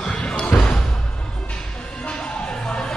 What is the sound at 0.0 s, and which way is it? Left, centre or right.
Basketball bounce, centre.